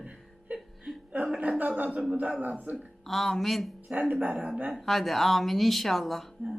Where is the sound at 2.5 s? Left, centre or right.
Right.